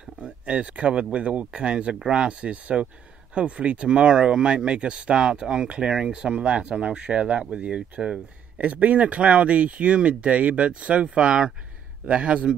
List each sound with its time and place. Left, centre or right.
0.0 s speech: right